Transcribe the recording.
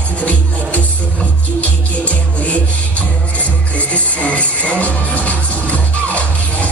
To the beat like this, and if you can't get down with it, get off the floor, 'cause this song is for.